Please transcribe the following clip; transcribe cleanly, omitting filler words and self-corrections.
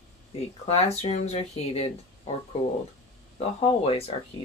The classrooms are heated or cooled. The hallways are heated.